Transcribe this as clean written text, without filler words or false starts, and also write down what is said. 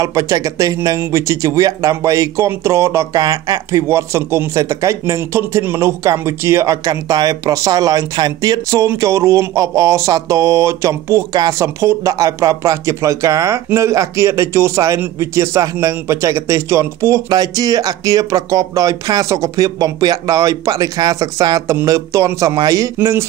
បច្ចេកទេសនិងវិជ្ជាជីវៈ ដើម្បីគាំទ្រដល់ការអភិវឌ្ឍសង្គមសេដ្ឋកិច្ចនិងធនធានមនុស្សកម្ពុជាឲ្យកាន់តែប្រសើរឡើងថែមទៀត។ សូមចូលរួមអបអរសាទរចំពោះការសម្ពោធដាក់ឲ្យប្រើប្រាស់ជាផ្លូវការនៅអគារតេជោសែនវិទ្យាសាស្ត្រនិងបច្ចេកទេសជាន់ខ្ពស់ ដែលជាអគារប្រកបដោយផាសុកភាព បំពាក់ដោយបរិក្ខារសិក្សាទំនើបទាន់សម័យ និង